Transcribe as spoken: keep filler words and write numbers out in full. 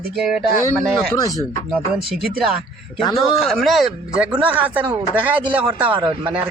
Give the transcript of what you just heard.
এদিকে এটা মানে নতুন আইছে। নতুন শিক্ষিতরা, কিন্তু মানে যে কোনো কাজ দেখাই দিলে করতে পারো মানে।